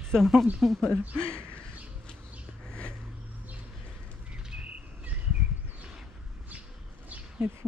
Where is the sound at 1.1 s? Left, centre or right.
Left.